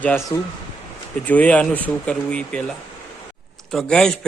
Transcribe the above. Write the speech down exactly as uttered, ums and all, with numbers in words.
જાશું. તો જોઈએ આનું શું કરવું એ પહેલાં. તો ગાઈસ.